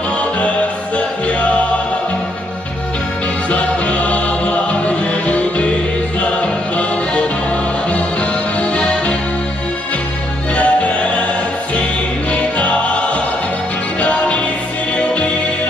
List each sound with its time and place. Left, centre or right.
0.9 s music: left
3.4 s music: left
10.5 s music: left
12.3 s music: left